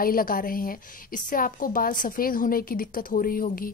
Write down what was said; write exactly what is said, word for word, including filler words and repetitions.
लगा रहे हैं, इससे आपको बाल सफ़ेद होने की दिक्कत हो रही होगी।